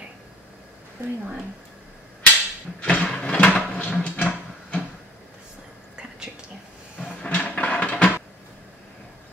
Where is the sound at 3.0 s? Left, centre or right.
Centre.